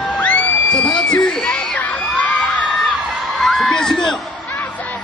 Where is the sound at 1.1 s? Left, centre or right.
Centre.